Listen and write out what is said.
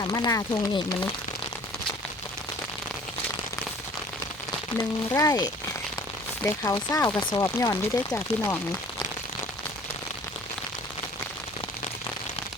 มานาทงนี่มันนี่1 ไร่ ได้เขาเศร้ากระสอบย่อนอยู่ได้จ้าพี่น้องนี่